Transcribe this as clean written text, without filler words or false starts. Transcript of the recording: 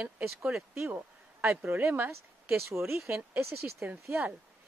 Es colectivo. Hay problemas que su origen es existencial.